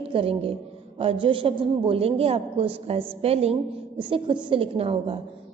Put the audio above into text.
करेंगे और जो शब्द हम बोलेंगे आपको उसका स्पेलिंग उसे खुद से लिखना होगा।